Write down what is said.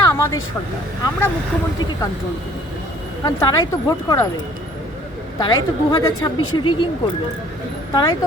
আমাদের সরকার, আমরা মুখ্যমন্ত্রীকে কন্ট্রোল করি, কারণ তারাই তো ভোট করাবে, তারাই তো 2026-এ রিগিং করবে, তারাই তো।